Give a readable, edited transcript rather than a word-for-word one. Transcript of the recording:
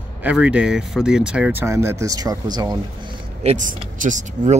every day for the entire time that this truck was owned. It's just really